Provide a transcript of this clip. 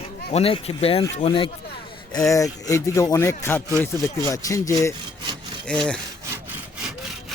অনেক বেঞ্চ, অনেক এইদিকে অনেক খাট রয়েছে, দেখতে পাচ্ছেন যে।